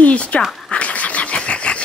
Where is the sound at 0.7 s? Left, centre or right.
Left.